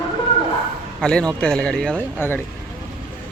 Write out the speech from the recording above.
ಅಲ್ಲೇನು ಹೋಗ್ತಾ ಇದೆಯಲ್ಲ ಗಾಡಿ, ಅದು ಆ ಗಾಡಿ.